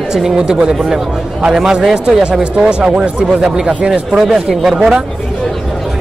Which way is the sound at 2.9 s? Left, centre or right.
Centre.